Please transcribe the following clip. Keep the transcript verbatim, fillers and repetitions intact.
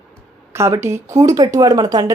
కాబట్టి కూడు పెట్టువాడు మన తండ్రి.